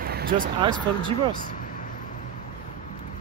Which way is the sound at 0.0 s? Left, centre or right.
Centre.